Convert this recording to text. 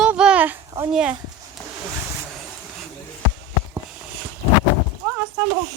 Głowę! O nie. O, samochód.